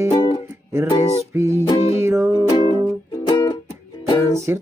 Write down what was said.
Respiro. Tan cierto.